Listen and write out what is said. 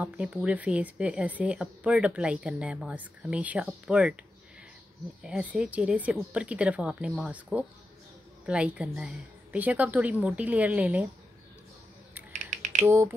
आपने पूरे फेस पे ऐसे अपवर्ड अप्लाई करना है मास्क, हमेशा अपवर्ड, ऐसे चेहरे से ऊपर की तरफ आपने मास्क को अप्लाई करना है। बेशक आप थोड़ी मोटी लेयर ले लें तो।